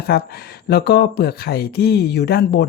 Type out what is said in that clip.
ครับ แล้วก็เปลือกไข่ที่อยู่ด้านบน